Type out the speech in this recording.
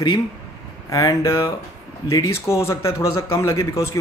Cream. And ladies को हो सकता है थोड़ा सा कम लगे because कि।